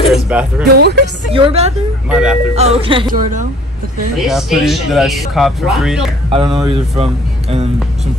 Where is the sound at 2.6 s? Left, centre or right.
Centre.